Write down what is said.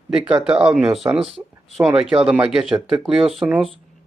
Dikkate almıyorsanız sonraki adıma geçe tıklıyorsunuz.